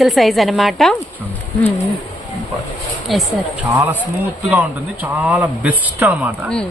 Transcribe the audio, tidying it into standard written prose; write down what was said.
Size అనమాట. Yes sir. చాలా smooth గా ఉంటుంది, చాలా బెస్ట్ అన్నమాట.